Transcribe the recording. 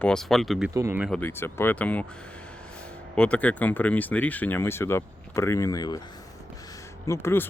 По асфальту, бетону не годиться. Поэтому отаке компромісне рішення ми сюди примінили. Ну, плюс.